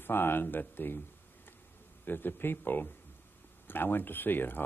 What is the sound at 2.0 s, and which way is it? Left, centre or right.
Speech, left.